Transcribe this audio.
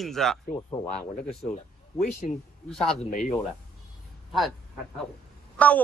子。听我说完，我那个时候微信一下子没有了，他。那我。